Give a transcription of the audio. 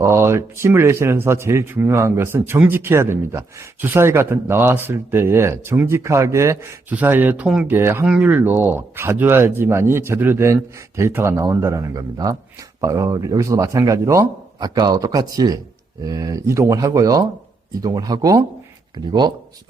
시뮬레이션에서 제일 중요한 것은 정직해야 됩니다. 주사위가 나왔을 때에 정직하게 주사위의 통계 확률로 가져야지만이 제대로 된 데이터가 나온다라는 겁니다. 여기서도 마찬가지로 아까 똑같이 이동을 하고요. 이동을 하고 그리고